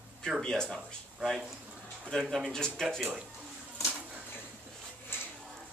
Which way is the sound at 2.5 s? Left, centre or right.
Centre.